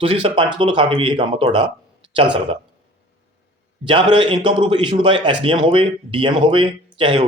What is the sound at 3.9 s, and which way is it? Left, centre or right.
A man's voice, centre.